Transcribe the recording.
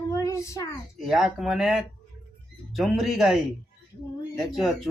ইয়াক মানে চমরি গাই, দেখছো?